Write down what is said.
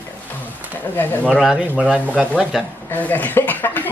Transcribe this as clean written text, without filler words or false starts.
Ano gagawin? Marami, marami magagawa dyan. Ano gagawin?